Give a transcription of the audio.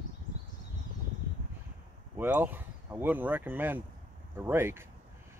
Well, I wouldn't recommend a rake.